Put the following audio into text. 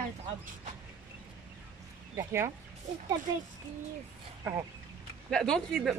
هيتعض. يحيى. It's the big piece. اهو. لا، don't feed.